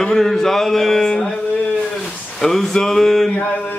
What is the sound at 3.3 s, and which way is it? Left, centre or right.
Mantra, left.